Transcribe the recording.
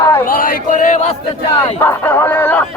লড়াই করে বাঁচতে চাই। বাঁচতে হলে।